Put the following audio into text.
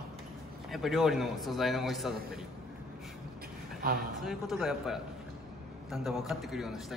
やっぱ料理の素材の美味しさだったり、そういうことがやっぱだんだん分かってくるようなした。